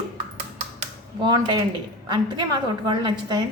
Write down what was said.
బాగుంటాయండి. అందుకే మా తోటికోడలు నచ్చుతాయని.